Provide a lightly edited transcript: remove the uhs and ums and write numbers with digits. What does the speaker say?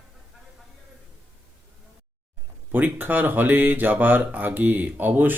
পরীক্ষার হলে যাবার আগে অবশ্যই।